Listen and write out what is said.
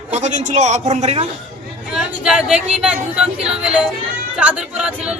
কতজন ছিল অপহরণকারীরা? আমি যা দেখি না, দুজন ছিল বলে, চাদর পরা ছিল।